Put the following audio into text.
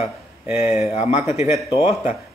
a máquina estiver torta,